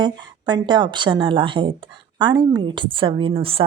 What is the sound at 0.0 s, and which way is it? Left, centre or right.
A woman's voice, centre.